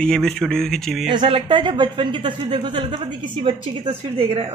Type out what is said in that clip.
ये भी स्टूडियो की खींची हुई है। ऐसा लगता है जब बचपन की तस्वीर देखो तो लगता है पता नहीं किसी बच्चे की तस्वीर देख रहा है।